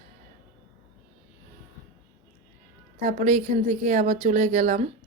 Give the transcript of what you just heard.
তারপরে এখান থেকে আবার চলে গেলাম।